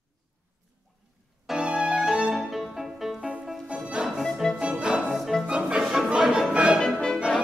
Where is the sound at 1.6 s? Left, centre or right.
Centre.